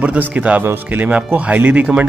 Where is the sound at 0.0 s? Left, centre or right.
Right.